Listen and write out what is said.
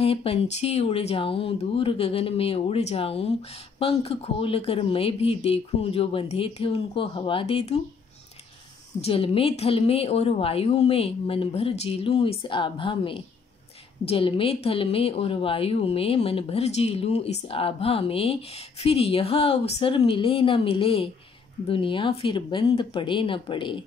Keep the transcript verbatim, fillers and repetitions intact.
पंछी उड़ जाऊं, दूर गगन में उड़ जाऊं, पंख खोल कर मैं भी देखूं, जो बंधे थे उनको हवा दे दूं। जल में थल में और वायु में मन भर जी लूं इस आभा में। जल में थल में और वायु में मन भर जी लूं इस आभा में। फिर यह अवसर मिले न मिले, दुनिया फिर बंद पड़े न पड़े।